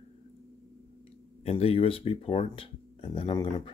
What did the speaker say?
In the USB port, and then I'm going to